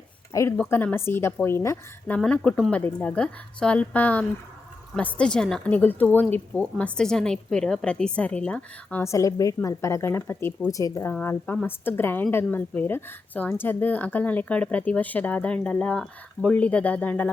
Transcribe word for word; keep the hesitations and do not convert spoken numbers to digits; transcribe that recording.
ಐಡ್ದ್ ಬೊಕ್ಕ ನಮ ಸೀದಾ ಪೋಯಿನ ನಮನ ಕುಟುಂಬದಿಲ್ಲಗ್. ಸೊ ಅಲ್ಪ ಮಸ್ತ್ ಜನ ನಿಗುಲು ತೂವೊಂದಿಪ್ಪು, ಮಸ್ತ್ ಜನ ಇಪ್ಪೆರ್ ಪ್ರತಿ ಸರಿಲ ಸೆಲೆಬ್ರೇಟ್ ಮಲ್ಪರ ಗಣಪತಿ ಪೂಜೆದ ಅಲ್ಪ ಮಸ್ತ್ ಗ್ರ್ಯಾಂಡ್ ಆದ್ ಮನ್ಪುವೆರ್. ಸೊ ಅಂಚಾದ್ ಅಕಲ್ನ ಲೆಕ್ಕಡ್ ಪ್ರತಿ ವರ್ಷ ದಾದಾಂಡಲ ಬೊಳ್ಳಿದ ದಾದಾಂಡಲ.